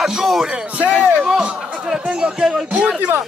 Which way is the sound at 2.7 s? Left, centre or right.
Right.